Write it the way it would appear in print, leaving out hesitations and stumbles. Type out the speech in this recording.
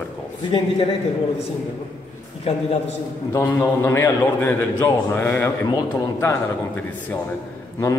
Percorso. Rivendicherete il ruolo di sindaco, di candidato sindaco? Non è all'ordine del giorno, è molto lontana la competizione.